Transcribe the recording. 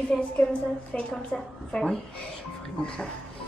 Fais comme ça, fais comme ça. Fais. Oui, je ferai comme ça.